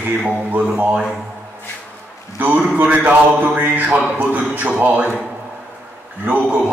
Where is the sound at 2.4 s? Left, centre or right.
Right.